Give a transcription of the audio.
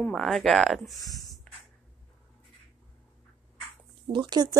My god. Look at